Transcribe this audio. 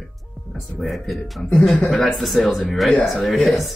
That's the way I pivot. But that's the sales in me, right? Yeah, so there it is.